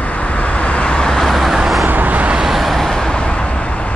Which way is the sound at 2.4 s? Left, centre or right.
Centre.